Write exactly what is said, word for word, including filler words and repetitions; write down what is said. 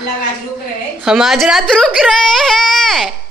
हम आज रुक रहे हैं।